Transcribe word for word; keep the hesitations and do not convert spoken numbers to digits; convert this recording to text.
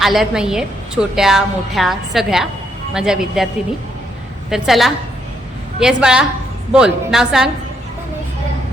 आल्यात नाही आहेत, छोट्या मोठ्या सगळ्या माझ्या विद्यार्थिनी. तर चला, येस बाळा, बोल, नाव सांग.